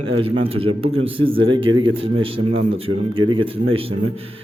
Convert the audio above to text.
Ercüment Hoca. Bugün sizlere geri getirme işlemini anlatıyorum. Geri getirme işlemi.